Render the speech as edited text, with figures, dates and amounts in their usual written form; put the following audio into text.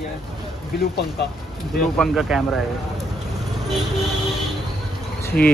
Blue पंखा। Blue पंखा camera है। ठीक।